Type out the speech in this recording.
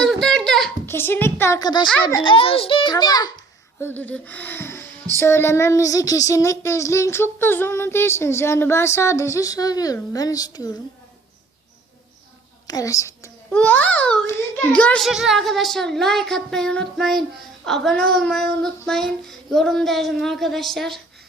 Öldürdü. Kesinlikle arkadaşlar. Abi öldürdü. Tamam. Öldürdü. Söylememizi kesinlikle izleyin. Çok da zorunda değilsiniz. Yani ben sadece söylüyorum. Ben istiyorum. Evet ettim. Wow. Görüşürüz arkadaşlar. Like atmayı unutmayın. Abone olmayı unutmayın. Yorum da yazın arkadaşlar.